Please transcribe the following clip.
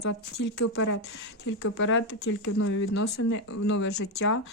Тільки вперед, тільки вперед, тільки в нові відносини, в нове життя.